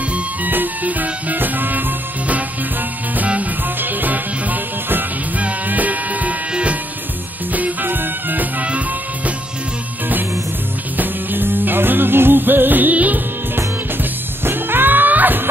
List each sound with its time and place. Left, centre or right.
0.1 s music: right
7.5 s music: right
11.0 s music: right
14.4 s music: right